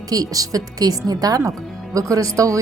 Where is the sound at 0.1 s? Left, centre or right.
Right.